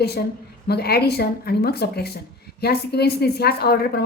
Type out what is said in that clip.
मग ॲडिशन आणि मग सबट्रॅक्शन. ह्या सिक्वेन्सनीच, ह्याच ऑर्डरप्रमाणे.